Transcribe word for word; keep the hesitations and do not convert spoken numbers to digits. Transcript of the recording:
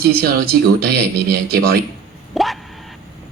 ဆရာတော်ကြီးကိုတိုက်ရိုက်မေးမြန်းခဲ့ပါတယ်။